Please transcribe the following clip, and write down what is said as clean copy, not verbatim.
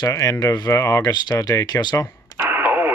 End of August day, QSL. Oh,